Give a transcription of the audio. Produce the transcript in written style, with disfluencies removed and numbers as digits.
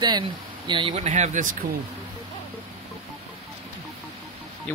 Then, you know, you wouldn't have this cool.